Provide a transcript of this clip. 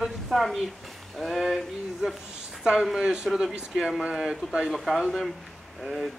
Rodzicami i z całym środowiskiem tutaj lokalnym.